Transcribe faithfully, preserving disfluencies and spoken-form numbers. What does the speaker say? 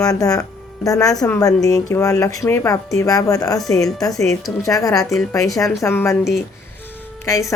ध धनासंबंधी किंवा लक्ष्मी प्राप्तीबाबत असेल, तसेच तुमच्या घरातील पैशांसंबंधी काही.